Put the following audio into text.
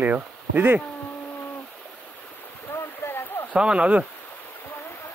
हो दिदी सामान हजुर।